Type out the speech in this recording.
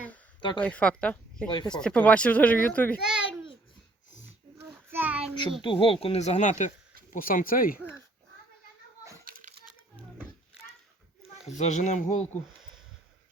Так, Лайфхак, так? Ти Лайфхак, так. побачив теж в Ютубі. Щоб ту голку не загнати по сам цей. Заженемо голку.